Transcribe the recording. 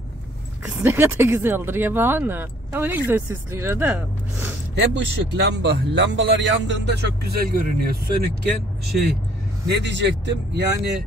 Kız ne kadar güzeldir ya bana. Ama ne güzel süslüyor da. Hep ışık, lamba. Lambalar yandığında çok güzel görünüyor. Sönükken şey, ne diyecektim? Yani.